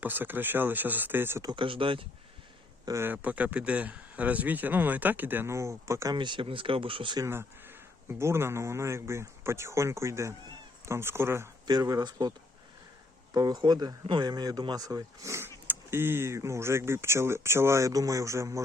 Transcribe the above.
Посокращали, сейчас остається только ждать, пока піде развитие. Ну, воно і так іде, ну пока я б не сказав би, що сильно бурно, но воно якби потихоньку йде. Там скоро первый расплод повиходить, ну, я имею в виду масовий. І, ну, вже якби пчела, я думаю, вже може.